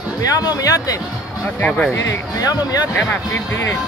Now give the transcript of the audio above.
Me llamo Miate. No se llama Diri. Me llamo Miate. Se llama Fin Diri.